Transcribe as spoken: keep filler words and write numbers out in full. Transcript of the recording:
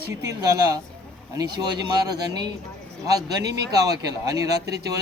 शिथिल झाला आणि शिवाजी महाराजांनी हा गनिमी कावा केला आणि रात्रीच्या वेळेस.